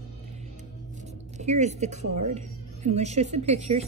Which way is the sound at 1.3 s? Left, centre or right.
Centre.